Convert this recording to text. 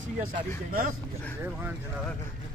ساری جگہ۔ شہزیب خان جنازہ۔